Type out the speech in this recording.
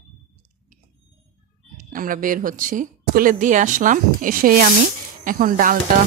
আমরা বের হচ্ছি, স্কুলে দিয়ে আসলাম। এসেই আমি এখন ডালটা